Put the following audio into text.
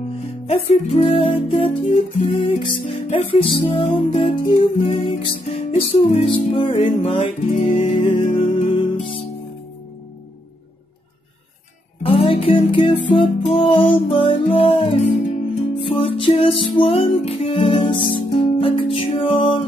Every breath that you take, every sound that you make is a whisper in my ears. I can give up all my life for just one kiss. I could surely.